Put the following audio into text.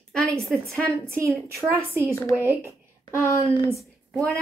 And it's the Tempting Tresses wig. And what